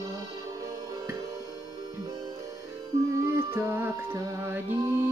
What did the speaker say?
Не так та.